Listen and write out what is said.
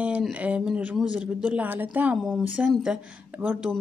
من الرموز اللي بتدل على دعم ومساندة برضو.